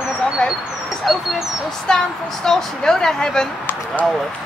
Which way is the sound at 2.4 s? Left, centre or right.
Centre.